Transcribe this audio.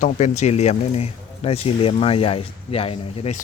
ต้องเป็นสี่เหลี่ยมด้วยนี่ ได้สี่เหลี่ยมมาใหญ่ใหญ่หน่อยจะได้